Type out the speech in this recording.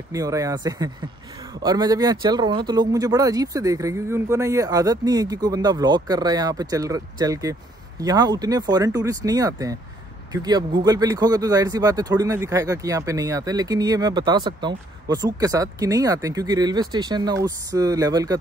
नहीं हो रहा यहाँ से। और मैं जब यहाँ चल रहा हूँ ना तो लोग मुझे बड़ा अजीब से देख रहे हैं, क्योंकि उनको ना ये आदत नहीं है कि कोई बंदा व्लॉग कर रहा है यहाँ पे चल चल के। यहाँ उतने फॉरेन टूरिस्ट नहीं आते हैं, क्योंकि अब गूगल पे लिखोगे तो जाहिर सी बात है थोड़ी ना दिखाएगा कि यहाँ पे नहीं आते हैं। लेकिन ये मैं बता सकता हूँ वसूख के साथ कि नहीं आते हैं, क्योंकि रेलवे स्टेशन ना उस लेवल का।